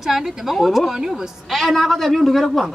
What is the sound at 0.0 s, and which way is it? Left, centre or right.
A woman's voice, centre.